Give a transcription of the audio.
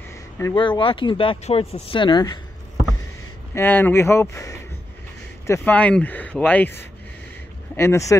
And we're walking back towards the center, and we hope to find life in the center.